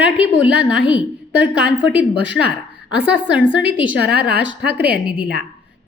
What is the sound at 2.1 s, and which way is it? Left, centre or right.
Speech, right.